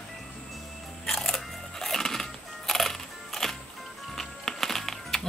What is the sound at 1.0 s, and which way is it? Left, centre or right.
Crunch, centre.